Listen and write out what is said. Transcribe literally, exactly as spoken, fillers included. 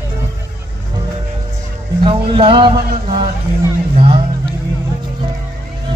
Ikaw lamang ang aking langit.